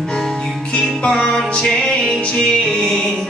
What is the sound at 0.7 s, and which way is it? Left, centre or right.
Music, centre.